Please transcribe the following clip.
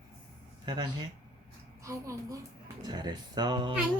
사랑해. 사랑해. 잘했어.